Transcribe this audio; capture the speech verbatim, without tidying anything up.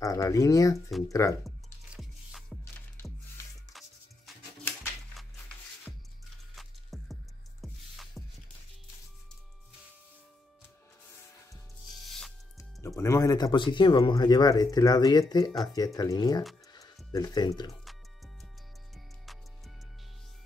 a la línea central. Lo ponemos en esta posición y vamos a llevar este lado y este hacia esta línea del centro.